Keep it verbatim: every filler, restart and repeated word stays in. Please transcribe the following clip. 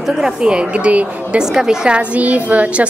Fotografie, kdy deska vychází v čase.